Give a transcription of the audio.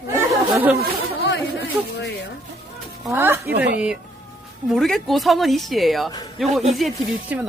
이름이 뭐예요? 아, 이름이 모르겠고 성은 이씨예요. 요거 이지혜 TV 치면.